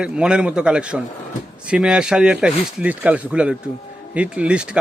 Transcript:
মনের মতো কালেকশন। সিমিয়ার শাড়ি একটা hit list collection, খুলে দাও একটু, হিট লিস্ট।